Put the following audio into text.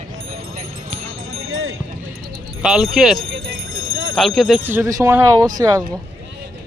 কালকে দেখছি, যদি সময় হয় অবশ্যই আসবো।